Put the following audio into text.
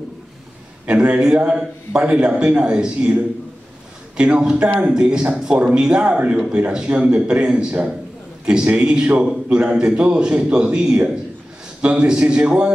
En realidad vale la pena decir que no obstante esa formidable operación de prensa que se hizo durante todos estos días, donde se llegó a